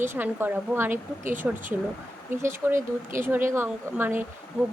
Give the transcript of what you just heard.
স্নান করাবো। আর একটু কেশর ছিল, বিশেষ করে দুধ কেশরে মানে।